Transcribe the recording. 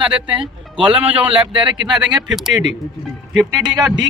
देते हैं, कॉलम में जो हम लैप दे रहे हैं कितना देंगे, 50D। 50D का डी।